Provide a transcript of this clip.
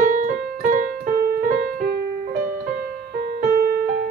(no speech)